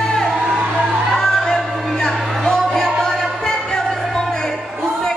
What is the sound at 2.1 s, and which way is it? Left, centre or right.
Music, centre.